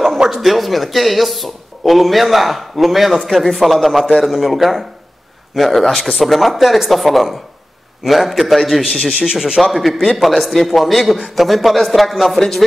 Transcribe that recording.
Pelo amor de Deus, menina, que isso? Ô Lumena, você quer vir falar da matéria no meu lugar? Acho que é sobre a matéria que você está falando. Né? Porque tá aí de xixi, xoxoxó, pipipi, palestrinha pro amigo, então vem palestrar aqui na frente, vem.